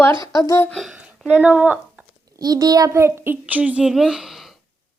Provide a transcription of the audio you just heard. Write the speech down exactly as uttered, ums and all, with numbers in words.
Var. Adı Lenovo IdeaPad üç yüz yirmi.